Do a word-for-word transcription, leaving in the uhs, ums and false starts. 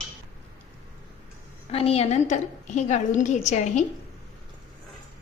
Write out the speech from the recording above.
आणि यानंतर हे गाळून घ्यायचे आहे.